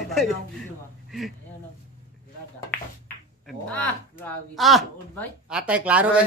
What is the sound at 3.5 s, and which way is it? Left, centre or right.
Speech, centre.